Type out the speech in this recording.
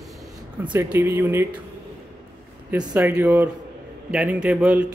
You can see TV unit. This side your dining table,